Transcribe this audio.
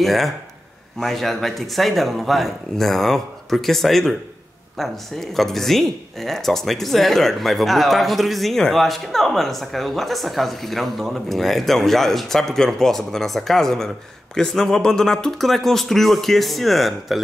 Né? Mas já vai ter que sair dela, não vai? Não. Por que sair, Eduardo? Ah, não sei. Por causa do vizinho? É. Só se não quiser, Eduardo. Mas vamos lutar contra o vizinho, velho. Eu acho que não, mano. Essa casa, eu gosto dessa casa aqui, grandona, bonita. É, então, já, sabe por que eu não posso abandonar essa casa, mano? Porque senão eu vou abandonar tudo que nós construiu aqui esse ano, tá ligado?